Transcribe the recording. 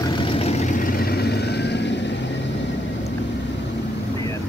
Ayan.